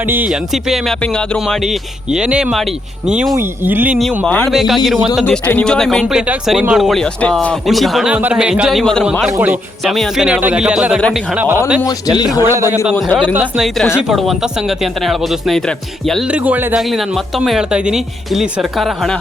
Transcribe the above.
NCPI mapping ಆದರೂ ಮಾಡಿ, ಏನೇ ಮಾಡಿ, ನೀವು ಇಲ್ಲಿ ನೀವು ಮಾಡಬೇಕಾಗಿರುವಂಥದ್ದು ಇಷ್ಟೇ. ನೀವು ಅದನ್ನ ಕಂಪ್ಲೀಟ್ ಆಗಿ ಸರಿ ಮಾಡ್ಕೊಳ್ಳಿ ಅಷ್ಟೇ. ನಿಮ್ಗೆ ಹಣ ಬರ್ಬೇಕಾ, ನೀವು ಅದನ್ನ ಮಾಡ್ಕೊಳ್ಳಿ. ಸಮಯ ಅಂತ Definite ಆಗಿ ಇಲ್ಲಿ ಎಲ್ಲರ account ಗೆ ಹಣ ಬರುತ್ತೆ. ಎಲ್ರಿಗೂ ಒಳ್ಳೇದಾಗತ್ತೆ ಅಂತ ಹೇಳ್ತಾ ಸ್ನೇಹಿತರೆ. ಖುಷಿ ಪಡುವಂತ ಸಂಗತಿ ಅಂತಾನೆ ಹೇಳ್ಬೋದು ಸ್ನೇಹಿತರೆ. ಎಲ್ರಿಗೂ ಒಳ್ಳೇದಾಗ್ಲಿ. ನಾನು ಮತ್ತೊಮ್ಮೆ ಹೇಳ್ತಾ ಇದ್ದೀನಿ, ಇಲ್ಲಿ ಸರ್ಕಾರ ಹಣ.